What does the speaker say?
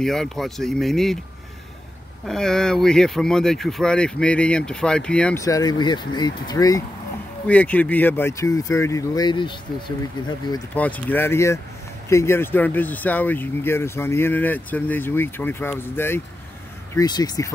Yard parts that you may need. We're here from Monday through Friday from 8 a.m. to 5 p.m. Saturday we're here from 8 to 3. We actually be here by 2:30 the latest, so we can help you with the parts and get out of here. You can get us during business hours. You can get us on the internet 7 days a week, 24 hours a day, 365.